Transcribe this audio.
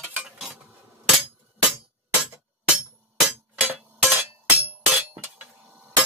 (no speech)